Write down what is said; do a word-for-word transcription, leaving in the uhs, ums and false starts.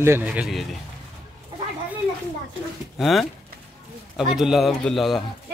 लेने के लिए जी। हैं, अब्दुल्ला अब्दुल्ला।